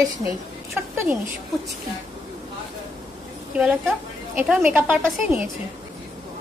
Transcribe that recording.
নেই, ছোট্ট জিনিস, পুচকি, কি বলতো, এটাও মেকআপ পারপাসেই নিয়েছি।